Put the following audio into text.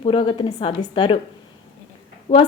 పురోగతిని సాధిస్తారు.